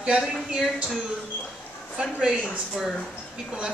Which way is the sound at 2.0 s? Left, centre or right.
Centre.